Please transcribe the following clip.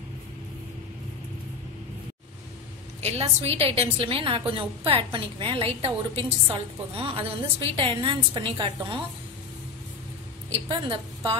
எல்லா ஸ்வீட் ஐட்டம்ஸ்லுமே நான் கொஞ்சம் உப்பு ஆட் பண்ணிக்குவேன். லைட்டாக ஒரு பிஞ்ச் சால்ட் போதும். அது வந்து ஸ்வீட்டை என்ஹான்ஸ் பண்ணி காட்டும். இப்போ அந்த